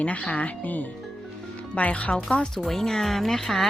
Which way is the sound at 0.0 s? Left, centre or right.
Left.